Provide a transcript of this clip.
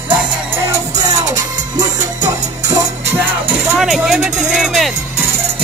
Like a hell now. What the fuck you talking about? Sonic, give it to Demon.